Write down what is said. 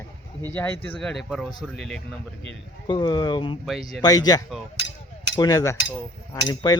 ही जी आहे तीच गाडी आहे, परवा सुरलेली एक नंबर केली. पाहिजे. पाहिजा. हो. पुण्याचा. हो. आणि पहिला.